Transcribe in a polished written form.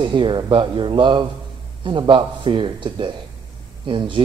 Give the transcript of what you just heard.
To hear about your love and about fear today. In